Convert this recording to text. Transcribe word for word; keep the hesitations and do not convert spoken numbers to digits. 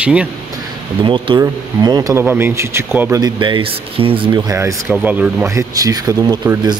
Do motor, monta novamente e te cobra ali dez, quinze mil reais, que é o valor de uma retífica do motor desse.